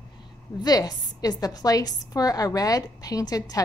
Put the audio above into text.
This is the place for a red painted teddy.